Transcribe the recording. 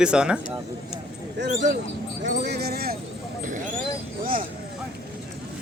చూపిస్తావా?